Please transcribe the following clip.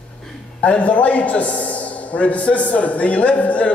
And the righteous predecessors, they lived their